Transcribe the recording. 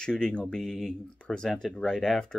Shooting will be presented right after.